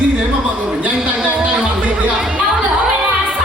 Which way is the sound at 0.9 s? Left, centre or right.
Right.